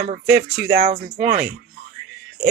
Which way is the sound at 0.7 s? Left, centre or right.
Right.